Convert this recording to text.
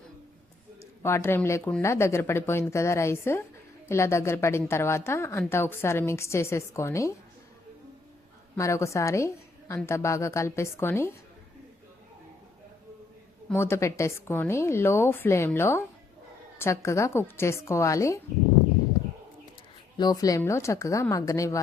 Water ఏం లేకుండా దగ్గర పడిపోయింది కదా రైస్. ఇలా దగ్గర పడిన తర్వాత అంతా ఒకసారి మిక్స్ చేసేసుకొని మరొకసారి అంతా బాగా కలిపేసుకొని మూత పెట్టేసుకొని లో ఫ్లేమ్లో చక్కగా కుక్ చేసుకోవాలి. లో ఫ్లేమ్లో చక్కగా మగ్గనివ్వాలి.